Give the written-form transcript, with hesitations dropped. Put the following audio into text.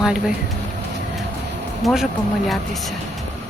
Мальви. Можу помилятися.